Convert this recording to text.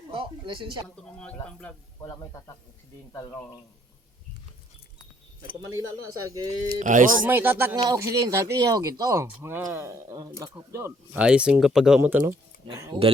Oh, lisensya ito mga ipang vlog. Wala may tatak Occidental no. Nagpa-Manila lang sa kay Ayos. Og may tatak nga Occidental piyaw gito. Nga dakop jud. Ayos yung paggawa mo to, no?